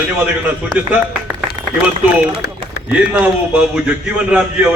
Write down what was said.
ಧನ್ಯವಾದಗಳನ್ನ ಸೂಚಿಸ್ತಾ, ಇವತ್ತು ಏನ್ ನಾವು ಬಾಬು ಜಗಜೀವನ್ ರಾಮ್ಜಿ ಅವರ.